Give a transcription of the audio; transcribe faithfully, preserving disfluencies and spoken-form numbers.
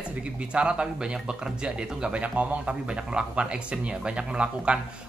Sedikit bicara tapi banyak bekerja. Dia tuh nggak banyak ngomong tapi banyak melakukan actionnya, banyak melakukan.